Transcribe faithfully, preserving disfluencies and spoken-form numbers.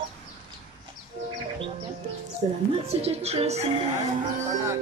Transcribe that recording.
Selamat sejahtera semua.